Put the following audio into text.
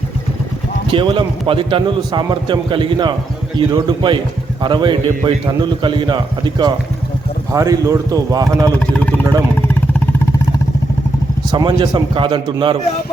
కేవలం 10 టన్నులు సామర్థ్యం కలిగిన ఈ రోడ్డుపై 60-70 టన్నులు కలిగిన అధిక భారీ లోడ్తో వాహనాలు తిరుగుతుండడం సమంజసం కాదంటున్నారు.